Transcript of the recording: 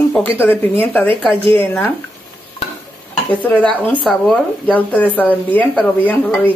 Un poquito de pimienta de cayena. Esto le da un sabor, ya ustedes saben bien, pero bien rico.